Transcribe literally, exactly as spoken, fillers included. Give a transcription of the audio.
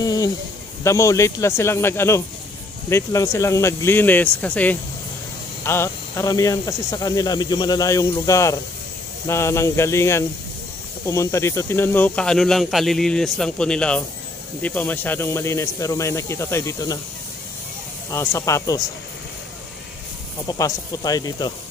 Damo, late lang silang nag ano, late lang silang naglinis kasi ah, karamihan kasi sa kanila medyo malalayong lugar na nanggalingan na pumunta dito. Tinan mo kaano lang, kalilinis lang po nila oh. Hindi pa masyadong malinis pero may nakita tayo dito na ah, sapatos. O, papasok po tayo dito.